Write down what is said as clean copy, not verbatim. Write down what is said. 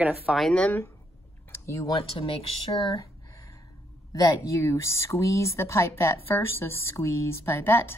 Gonna find them. You want to make sure that you squeeze the pipette first, so squeeze pipette.